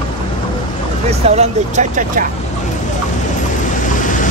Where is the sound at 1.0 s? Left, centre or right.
Centre.